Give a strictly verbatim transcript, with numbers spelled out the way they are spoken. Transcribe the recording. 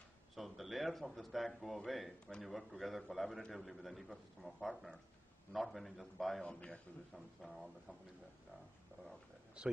So the layers of the stack go away when you work together collaboratively with an ecosystem of partners, not when you just buy all the acquisitions, uh, all the companies that, uh, that are out there. So.